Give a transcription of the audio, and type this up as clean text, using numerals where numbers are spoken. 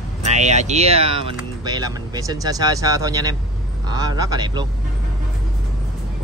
Này chỉ mình về là mình vệ sinh sơ sơ sơ thôi nha anh em. Đó, rất là đẹp luôn.